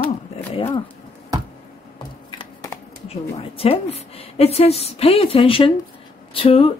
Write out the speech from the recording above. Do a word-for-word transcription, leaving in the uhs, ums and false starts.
Oh, there they are. July tenth. It says, pay attention to